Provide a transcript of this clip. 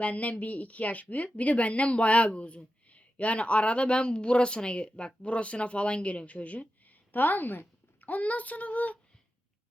Benden bir iki yaş büyük. Bir de benden bayağı bir uzun. Yani arada ben burasına, bak burasına falan geliyorum çocuğun. Tamam mı? Ondan sonra bu.